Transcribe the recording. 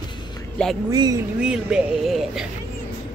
Like really, really bad.